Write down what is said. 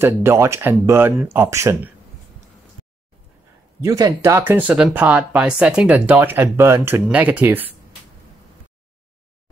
The dodge and burn option. You can darken certain part by setting the dodge and burn to negative.